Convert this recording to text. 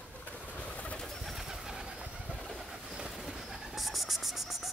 (no speech)